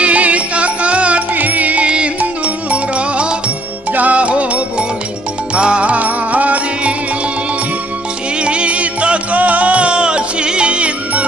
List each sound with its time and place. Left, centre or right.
0.0 s music: right
1.3 s music: right
8.4 s music: right